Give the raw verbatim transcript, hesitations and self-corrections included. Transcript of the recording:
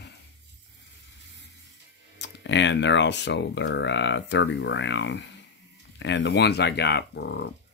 And they're also their uh, thirty round. And the ones I got were